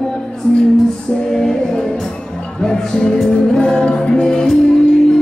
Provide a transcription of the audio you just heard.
To say that you love me.